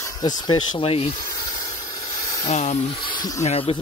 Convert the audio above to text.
Especially, you know, with